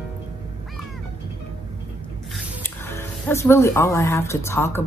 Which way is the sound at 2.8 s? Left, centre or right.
Centre.